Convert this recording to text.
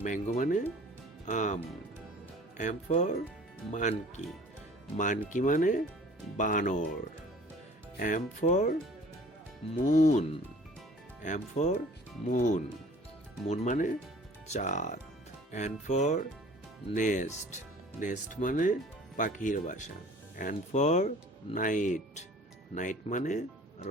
Mango মানে আম। M for monkey, monkey মানে বানর। M for moon, M for moon, moon মানে চাঁদ। N for nest, nest মানে পাখির বাসা। N for night, night মানে।